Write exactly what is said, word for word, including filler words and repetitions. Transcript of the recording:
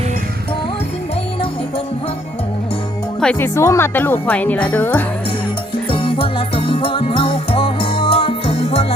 ขอสิ่งใดน้องให้เพิ่นฮัก ข่อยสิซูมมาแต่ลูกข่อยนี่ละเด้อ สมพรละสมพรเฮาขอ สมพรละ